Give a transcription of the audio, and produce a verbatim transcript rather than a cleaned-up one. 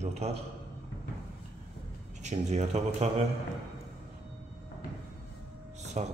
Otaq, ikinci yataq otağı. Sağ.